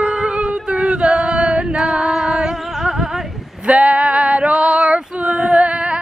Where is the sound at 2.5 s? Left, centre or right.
Centre.